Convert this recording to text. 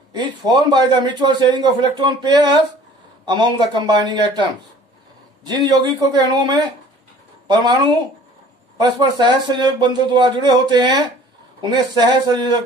Is formed by the mutual sharing of electron pairs among the combining atoms. जिन यौगिकों के अणुओं में परमाणु परस्पर सहसंयोजक बंधों द्वारा जुड़े होते हैं उन्हें सहसंयोजक।